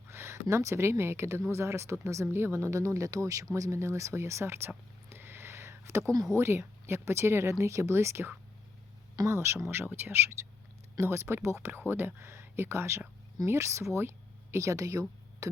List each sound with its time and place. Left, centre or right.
0.1 s a sound: right
0.5 s speech: right
2.2 s speech: right
5.0 s a sound: right
6.3 s speech: right
9.3 s speech: right
9.6 s speech: right